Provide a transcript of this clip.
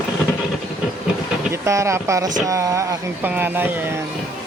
Gitara para sa aking panganay. Ayan.